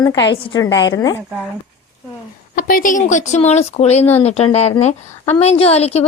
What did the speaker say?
കഴിച്ചിട്ടുണ്ടായിരുന്നേ. അപ്പോഴത്തേക്കും കൊച്ചുമോള് സ്കൂളിൽ നിന്ന് വന്നിട്ടുണ്ടായിരുന്നേ. അമ്മയും ജോലിക്ക്.